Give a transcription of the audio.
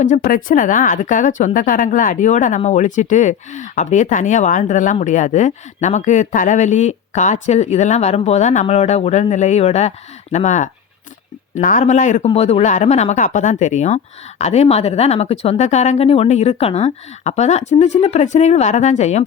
கொஞ்சம் பிரச்சனை தான். அதுக்காக சொந்தக்காரங்களை அடியோடு நம்ம ஒழிச்சிட்டு அப்படியே தனியாக வாழ்ந்துடலாம் முடியாது. நமக்கு தலைவலி, காய்ச்சல் இதெல்லாம் வரும்போது தான் நம்மளோட உடல்நிலையோட நம்ம நார்மலாக இருக்கும்போது உள்ள அருமை நமக்கு அப்போ தான் தெரியும். அதே மாதிரி தான் நமக்கு சொந்தக்காரங்கன்னு ஒன்று இருக்கணும். அப்போ தான் சின்ன சின்ன பிரச்சனைகள் வரதான் செய்யும்.